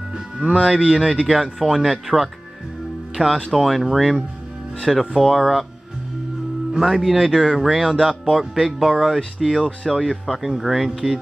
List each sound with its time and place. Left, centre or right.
0.4 s speech: right
0.8 s speech: centre
1.2 s speech: centre
6.8 s speech: centre